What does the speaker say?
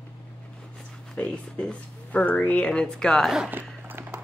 His face is furry and it's got